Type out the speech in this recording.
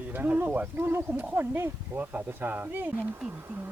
ดูรูขุมขนดิ เพราะว่าขาจะชา ดูดิยังกลิ่นจริง